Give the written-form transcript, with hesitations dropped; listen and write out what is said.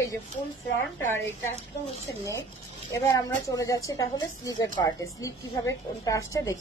এই যে ফুল ফ্রন্ট, আর এটা আসলো হচ্ছে নেক। এবার আমরা চলে যাচ্ছি তাহলে স্লিভের পার্টে। স্লিভ কিভাবে কোনটা আসছে দেখি।